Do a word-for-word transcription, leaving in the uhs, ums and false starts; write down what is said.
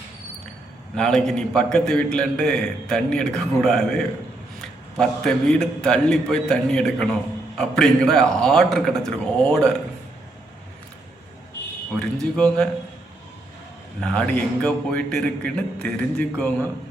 நாளைக்கு நீ பக்கத்து வீட்டிலேருந்து தண்ணி எடுக்கக்கூடாது, பத்து வீடு தள்ளி போய் தண்ணி எடுக்கணும் அப்படிங்கிற ஆர்டர் கிடச்சிருக்கும். ஆர்டர் புரிஞ்சுக்கோங்க, நாடு எங்கே போயிட்டு இருக்குன்னு தெரிஞ்சுக்கோங்க.